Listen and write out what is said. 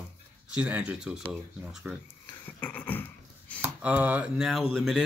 She's an Android too, so you know, screw it. Now limited.